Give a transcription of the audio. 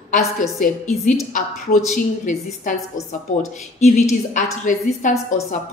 Ask yourself, is it approaching resistance or support? If it is at resistance or support,